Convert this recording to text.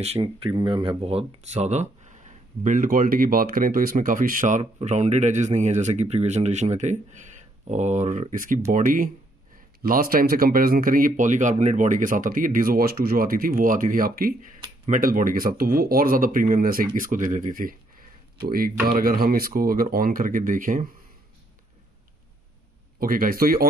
Finishing premium है बहुत ज़्यादा। बिल्ड क्वालिटी की बात करें तो इसमें काफ़ी sharp rounded edges नहीं है जैसे कि प्रीवियस जनरेशन में थे। और इसकी body last time से कंपैरिजन करें, ये पॉलीकार्बोनेट बॉडी के साथ आती है। डिजो वॉच 2 जो आती थी वो आती थी आपकी मेटल बॉडी के साथ, तो वो और ज़्यादा प्रीमियमनेस इसको दे देती थी। तो एक बार अगर हम इसको अगर ऑन करके देखें, ओके गाइस, तो ये ऑन।